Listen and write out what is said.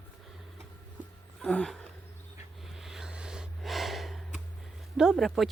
О. Добре, потім.